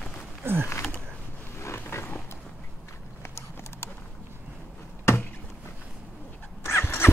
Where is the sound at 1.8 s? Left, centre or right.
Left.